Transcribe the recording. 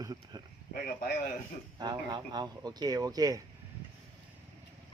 ไปกับไปเออ เอาโอเคโอเค